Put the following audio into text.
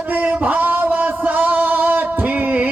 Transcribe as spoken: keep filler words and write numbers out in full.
भावासाठी.